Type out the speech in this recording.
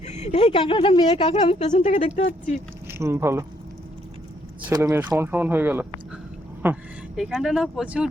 এই কাঁকড়াটা মেয়ে কাঁকড়া, আমি পেছন থেকে দেখতে পাচ্ছি। ভালো, ছেলে মেয়ে সমান সমান হয়ে গেল। এখানটা না প্রচুর।